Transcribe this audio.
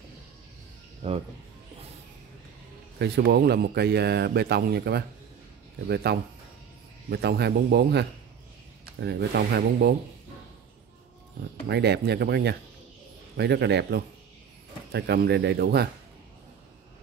Rồi. Cây số 4 là một cây bê tông nha các bác. Cây bê tông, bê tông 244 ha. Cây này bê tông 244. Máy đẹp nha các bác nha. Máy rất là đẹp luôn. Tay cầm đầy đủ ha.